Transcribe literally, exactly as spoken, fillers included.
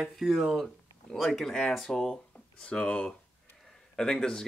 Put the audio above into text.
I feel like an asshole, so I think this is